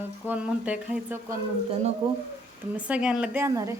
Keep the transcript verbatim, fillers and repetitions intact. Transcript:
कोण म्हणतंय खायचं, कोण म्हणतंय नको, तर मी सगळ्यांना देणार आहे.